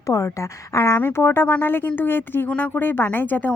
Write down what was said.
পরোটা। আর আমি পরোটা বানালে কিন্তু এই ত্রিকোণা করেই বানাই, যাতে।